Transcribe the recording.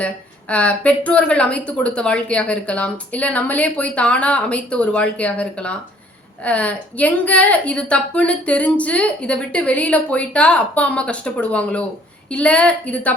பெற்றோர்கள் அமைத்து கொடுத்த வாழ்க்கையாக இருக்கலாம், இல்ல நம்மளே போய் தானா அமைத்த ஒரு வாழ்க்கையாக இருக்கலாம். எங்க இது தப்புன்னு தெரிஞ்சு இதை விட்டு வெளியில போயிட்டா அப்பா அம்மா கஷ்டப்படுவாங்களோ, இல்ல இது.